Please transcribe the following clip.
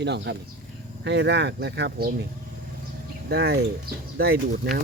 พี่น้องครับ ให้รากนะครับผมนี่ ได้ดูดน้ำ